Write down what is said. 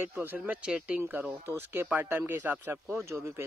Process में chatting करो, तो उसके पार्ट टाइम के हिसाब से आपको जो भी पैसा।